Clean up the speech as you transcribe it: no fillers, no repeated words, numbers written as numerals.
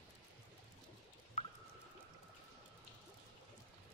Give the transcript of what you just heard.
(no speech)